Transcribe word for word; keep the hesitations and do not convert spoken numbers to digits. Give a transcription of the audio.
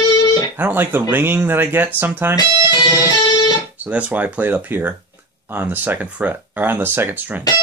I don't like the ringing that I get sometimes, so that's why I play it up here on the second fret, or on the second string.